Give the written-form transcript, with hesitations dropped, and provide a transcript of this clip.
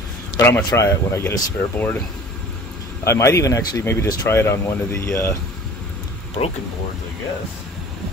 But I'm gonna try it when I get a spare board. I might even actually maybe just try it on one of the broken boards, I guess.